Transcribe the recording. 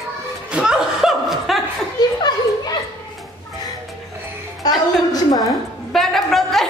A última. Pega proteção.